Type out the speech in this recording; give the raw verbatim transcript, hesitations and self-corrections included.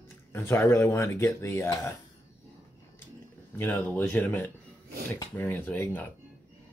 And so I really wanted to get the, uh, you know, the legitimate experience of eggnog.